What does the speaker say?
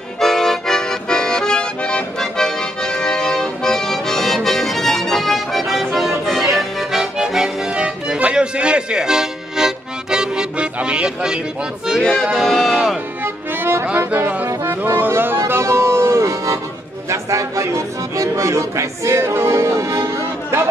Поем все вместе. Мы объехали полсвета. Каждый раз тянуло нас домой. Достань мою любимую кассету.